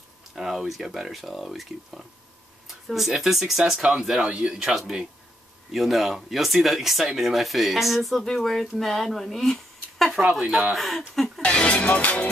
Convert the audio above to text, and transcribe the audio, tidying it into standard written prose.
And I always get better, so I'll always keep going. So if the success comes, then you trust me, you'll know. You'll see the excitement in my face. And this will be worth mad money. Probably not.